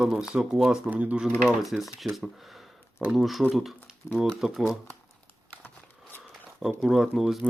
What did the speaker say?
Все класно, мені дуже нравится, если честно. А ну що тут? Ну, вот тако. Аккуратно возьмем.